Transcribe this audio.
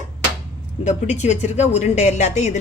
இந்த பிடிச்சி வச்சுருக்க உருண்டை எல்லாத்தையும் இதில்.